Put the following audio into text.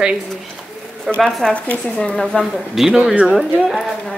Crazy. We're about to have preseason in November. Do you know where your room's at? I have no